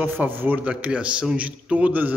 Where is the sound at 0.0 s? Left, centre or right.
Right.